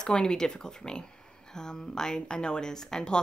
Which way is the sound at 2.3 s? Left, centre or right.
Left.